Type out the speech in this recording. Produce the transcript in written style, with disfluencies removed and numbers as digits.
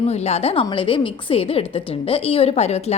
ഇല്ലാതെ നമ്മളിത് മിക്സ് ചെയ്ത് എടുത്തിട്ടുണ്ട്. ഈ ഒരു പരുവത്തിലാണ്.